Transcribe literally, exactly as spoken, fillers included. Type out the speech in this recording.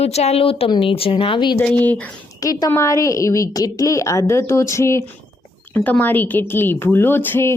તો ચાલો તમને જણાવી દઈએ કે તમારે એવી કેટલી આદતો છે, તમારી કેટલી ભૂલો છે.